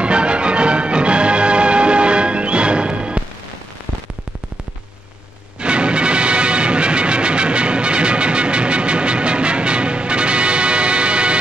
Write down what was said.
(no speech)